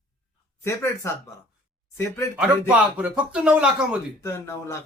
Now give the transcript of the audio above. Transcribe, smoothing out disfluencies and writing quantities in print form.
Separate सातबारा, separate. अरे बापरे, फक्त 9 लाखामध्ये? 9 लाख.